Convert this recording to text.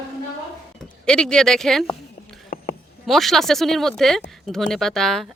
এদিক দিয়ে দেখেন মশলা ছেঁচুনির মধ্যে ধনে পাতা।